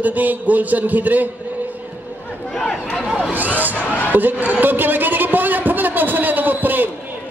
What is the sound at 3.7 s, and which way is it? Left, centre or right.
Speech, left.